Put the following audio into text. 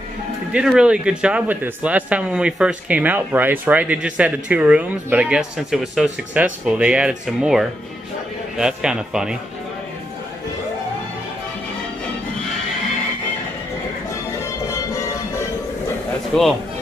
They did a really good job with this. Last time when we first came out, Bryce, right? They just had the two rooms, but I guess since it was so successful, they added some more. That's kind of funny. That's cool.